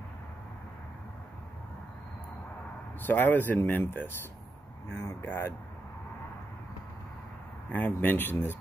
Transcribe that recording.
So I was in Memphis. Oh, God. I've mentioned this.